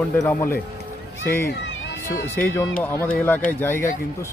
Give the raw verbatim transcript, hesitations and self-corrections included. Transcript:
আমলে সেই সেই জন্য আমাদের এলাকায় জায়গা কিন্তু।